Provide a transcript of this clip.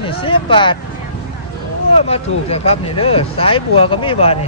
นี่ 10 บาท โอ้ย มาถูกแท้ครับนี่เด้อ สายบัวก็มีบาดนี่